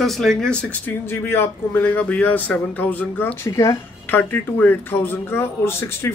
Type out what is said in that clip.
लेंगे 16 GB आपको मिलेगा भैया 7000 का, ठीक है, 32 8000 का और 64।